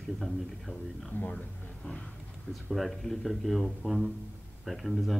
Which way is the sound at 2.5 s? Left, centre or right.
Centre.